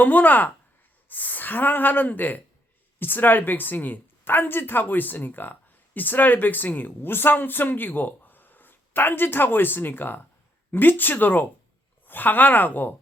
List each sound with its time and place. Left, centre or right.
0.0 s speech: left